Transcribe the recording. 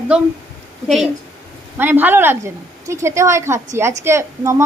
একদম সেই মানে ভালো লাগছে না, ঠিক খেতে হয় খাচ্ছি। আজকে।